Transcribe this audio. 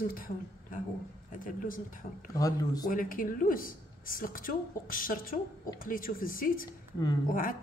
مطحون، ها هو هذا اللوز مطحون. غا اللوز. ولكن اللوز سلقته وقشرته وقليته في الزيت وعاد.